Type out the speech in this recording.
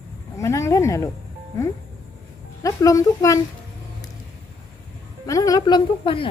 ออกมานั่งเล่นนะลูก รับลมทุกวัน มานั่งรับลมทุกวันน่ะ